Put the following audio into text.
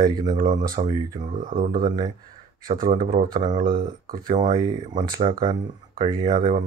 ആയിരിക്കും നിങ്ങളെ വന്ന് സമീപിക്കുന്നത്. അതുകൊണ്ട് തന്നെ ശത്രുവിന്റെ പ്രവർത്തനങ്ങൾ കൃത്യമായി മനസ്സിലാക്കാൻ കഴിയാതെ വന്ന.